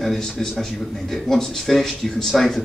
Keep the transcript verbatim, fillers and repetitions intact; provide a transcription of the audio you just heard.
And is, is as you would need it. Once it's finished, you can save the